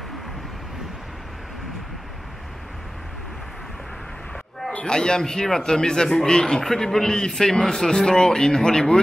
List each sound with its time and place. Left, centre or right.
4.8 s speech: left